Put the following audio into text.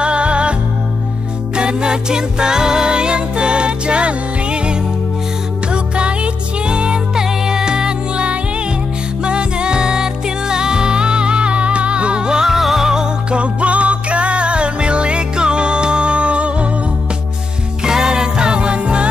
Karena cinta yang terjalin lukai cinta yang lain, mengertilah. Wow, kau bukan milikku. Kadang awan.